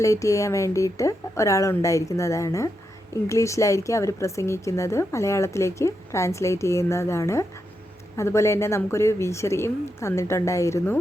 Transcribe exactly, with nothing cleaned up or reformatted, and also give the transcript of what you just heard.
ചെയ്യാൻ വേണ്ടിയിട്ട് ഒരാളുണ്ടായിരിക്കുന്നതാണ്. ഇംഗ്ലീഷിലായിരിക്കും അവർ പ്രസംഗിക്കുന്നത്, മലയാളത്തിലേക്ക് ട്രാൻസ്ലേറ്റ് ചെയ്യുന്നതാണ്. അതുപോലെ തന്നെ നമുക്കൊരു വീശറിയും തന്നിട്ടുണ്ടായിരുന്നു.